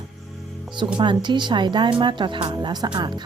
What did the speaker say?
สุขภัณฑ์ที่ใช้ได้มาตรฐานและสะอาด